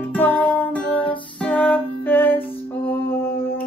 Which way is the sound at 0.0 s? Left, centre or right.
Centre.